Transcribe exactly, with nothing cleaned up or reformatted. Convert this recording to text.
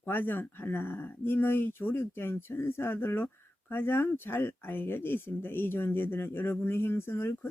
과정 하나님의 조력자인 천사들로 가장 잘 알려져 있습니다. 이 존재들은 여러분의 행성을.